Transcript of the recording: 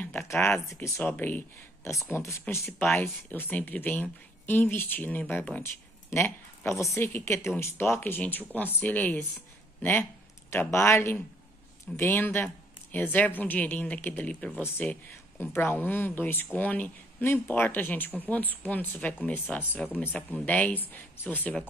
Da casa, que sobra aí das contas principais, eu sempre venho investindo em barbante, né? Para você que quer ter um estoque, gente, o conselho é esse, né? Trabalhe, venda, reserva um dinheirinho daqui e dali para você comprar um, dois cones. Não importa, gente, com quantos cones você vai começar. Se você vai começar com 10, se você vai